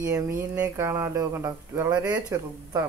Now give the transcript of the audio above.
മീനിനെ കാണാലോ, കണ്ടോ, വളരെ ചെറുതാണ്.